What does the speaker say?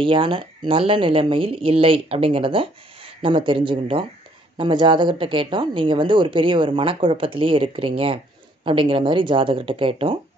சரியான நல்ல நிலைமையில் இல்லை அப்படிங்கிறத நம்ம தெரிஞ்சுக்கிட்டோம். நம்ம ஜாதகர்கிட்ட கேட்டோம், நீங்கள் வந்து ஒரு பெரிய ஒரு மனக்குழப்பத்திலேயே இருக்கிறீங்க அப்படிங்கிற மாதிரி ஜாதகர்கிட்ட கேட்டோம்.